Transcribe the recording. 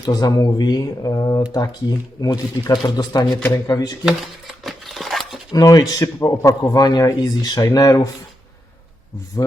Kto zamówi taki multiplikator, dostanie te rękawiczki. No i trzy opakowania Easy Shinerów w